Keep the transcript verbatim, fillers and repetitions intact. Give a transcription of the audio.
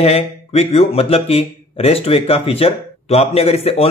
है quick view, मतलब कि रेस्ट वेक का फीचर। तो आपने अगर इसे ऑन